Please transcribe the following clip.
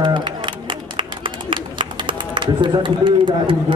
विशेष अतिथि र।